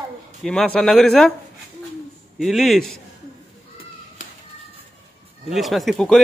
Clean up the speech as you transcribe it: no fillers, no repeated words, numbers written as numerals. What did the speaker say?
কি মাছ রান্না করেছ? ইলিশ। ইলিশ মাছ কি পুকুরে?